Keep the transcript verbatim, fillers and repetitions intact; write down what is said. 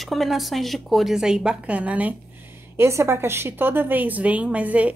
Combinações de cores aí bacana, né? Esse abacaxi toda vez vem, mas é,